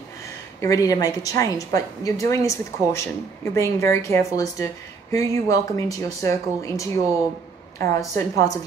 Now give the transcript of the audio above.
You're ready to make a change, but you're doing this with caution. You're being very careful as to who you welcome into your circle, into your certain parts of